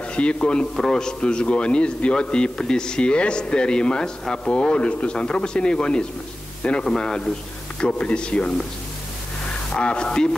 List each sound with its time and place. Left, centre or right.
0.1 s a man's voice: left